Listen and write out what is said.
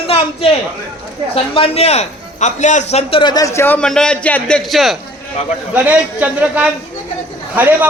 आमचे सन्मान्य आपल्या संत रविदास सेवा मंडळाचे अध्यक्ष गणेश चंद्रकांत खाडे.